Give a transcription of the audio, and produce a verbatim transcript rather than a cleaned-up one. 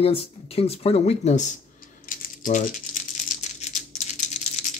Against King's point of weakness, but.